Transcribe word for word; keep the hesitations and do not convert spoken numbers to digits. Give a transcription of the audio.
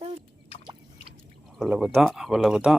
அவ்வளவு தான், அவ்வளவு தான்.